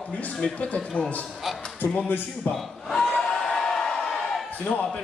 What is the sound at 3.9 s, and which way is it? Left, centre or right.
Crowd, centre.